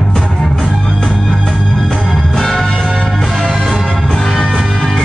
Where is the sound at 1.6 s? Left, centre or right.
Centre.